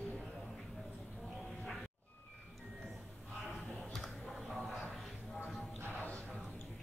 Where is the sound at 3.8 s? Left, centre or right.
Centre.